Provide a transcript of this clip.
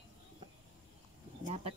Dapat.